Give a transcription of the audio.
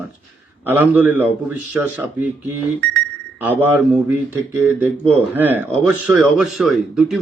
আলহামদুলিল্লাহ। অপু বিশ্বাস, আপনি কি আবার মুভি থেকে দেখব? হ্যাঁ, অবশ্যই অবশ্যই, দুটি।